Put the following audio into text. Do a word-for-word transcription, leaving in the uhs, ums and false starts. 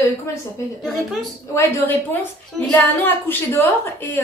Comment elle s'appelle? De Réponse. Ouais, de Réponse. Il a un nom à coucher dehors et...